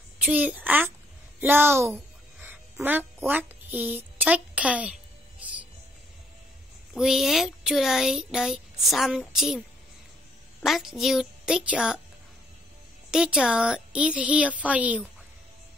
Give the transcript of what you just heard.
Three ask, no. Mark what is check. We have today some gym, but your teacher is here for you.